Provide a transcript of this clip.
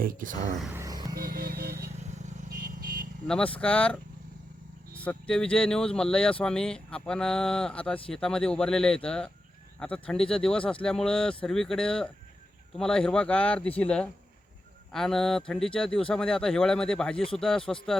किसान. नमस्कार, सत्यविजय न्यूज, मल्लय्या स्वामी. आपण आता शेतामध्ये उभारलेले आहेत. आता थंडीचा दिवस असल्यामुळं सर्वीकडे तुम्हाला हिरवागार दिसील आणि थंडीच्या दिवसामध्ये आता हिवाळ्यामध्ये भाजीसुद्धा स्वस्त.